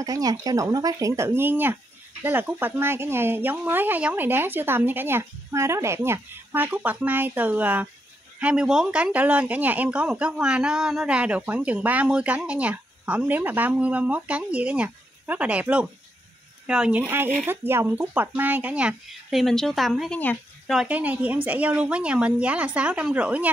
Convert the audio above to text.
Cả nhà, cho nụ nó phát triển tự nhiên nha. Đây là cúc bạch mai cả nhà, giống mới ha, giống này đáng sưu tầm nha cả nhà. Hoa rất đẹp nha. Hoa cúc bạch mai từ 24 cánh trở lên cả nhà. Em có một cái hoa nó ra được khoảng chừng 30 cánh cả nhà. Hổm đếm là 30 31 cánh gì cả nhà. Rất là đẹp luôn. Rồi những ai yêu thích dòng cúc bạch mai cả nhà thì mình sưu tầm hết cả nhà. Rồi cây này thì em sẽ giao lưu với nhà mình giá là 650 nha.